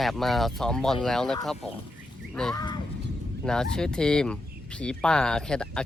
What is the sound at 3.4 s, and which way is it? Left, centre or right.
Speech, centre.